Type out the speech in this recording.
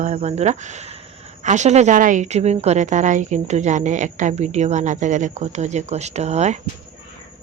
হয় বন্ধুরা। আসলে যারা ইউটিউবিং করে তারাই কিন্তু জানে একটা ভিডিও বানাতে গেলে কত যে কষ্ট হয়।